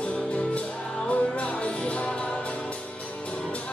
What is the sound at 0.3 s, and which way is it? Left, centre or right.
Music, left.